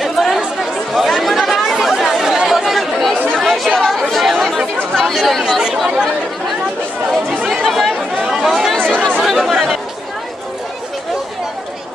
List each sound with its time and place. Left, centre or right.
0.0 s chatter: centre
7.6 s chatter: centre
8.3 s chatter: centre
8.7 s chatter: centre
9.2 s chatter: centre